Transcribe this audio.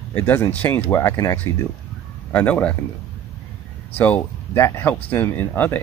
It doesn't change what I can actually do. I know what I can do. So that helps them in other